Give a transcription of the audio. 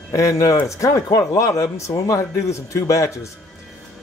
And it's kind of quite a lot of them, so we might have to do this in two batches.